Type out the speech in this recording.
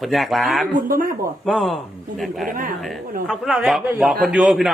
พิ่นยากหลาน บุญบ่มาบ่ บ่ บุญบ่ได้มาโอ้เนาะ เขาก็เล่าแล้ว บอกคนอยู่พี่น้อง